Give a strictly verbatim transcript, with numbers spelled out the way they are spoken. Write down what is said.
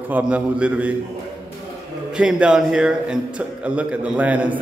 Kwabena, who literally came down here and took a look at the land and